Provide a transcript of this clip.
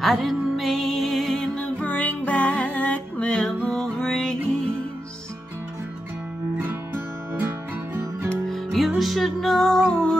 I didn't mean to bring back memories. You should know.